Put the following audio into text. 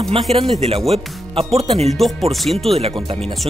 Más grandes de la web aportan el 2% de la contaminación.